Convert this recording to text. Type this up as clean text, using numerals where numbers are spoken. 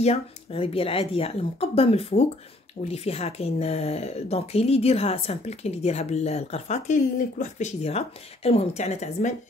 الغريبيه العادية المقبه من الفوق واللي فيها كاين، donc كاين اللي يديرها simple، كاين اللي يديرها بالقرفه، كاين اللي كل واحد كيفاش يديرها. المهم تاعنا تاع زمان.